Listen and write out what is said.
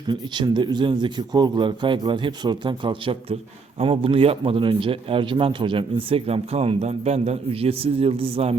Gün içinde üzerinizdeki korkular, kaygılar hepsi ortadan kalkacaktır. Ama bunu yapmadan önce Ercüment Hocam Instagram kanalından benden ücretsiz yıldızname.